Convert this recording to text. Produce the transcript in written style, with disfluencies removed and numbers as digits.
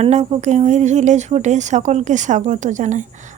রান্না cooking with village ফুডে সকলকে স্বাগত জানাই।